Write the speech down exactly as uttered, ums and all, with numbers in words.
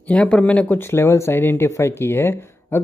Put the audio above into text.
यहाँ पर मैंने कुछ लेवल्स आइडेंटिफाई किए हैं।